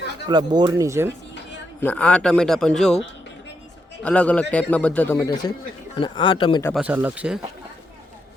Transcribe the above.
ઓલા બોરની જેમ. અને આ ટમેટા પણ જો અલગ અલગ ટાઈપના બધા ટમેટા છે અને આ ટમેટા પાછા અલગ છે.